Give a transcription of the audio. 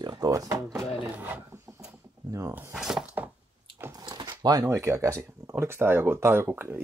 Toi. Se on kyllä enemmän. Joo. Vain oikea käsi. Oliko tää joku? Tää on joku.